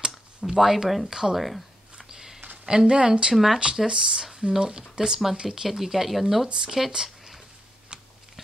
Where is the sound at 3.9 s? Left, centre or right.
Right.